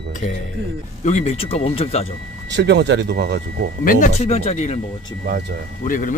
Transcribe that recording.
오케이. 여기 맥주값 엄청 싸죠. 700원짜리도 봐가지고 맨날 700원짜리를 먹었지 뭐. 맞아요. 우리 그러면.